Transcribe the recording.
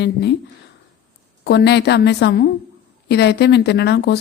కొన్ని అయితే అమ్మేసాము. ఇదైతే మేము తినడం కోసం.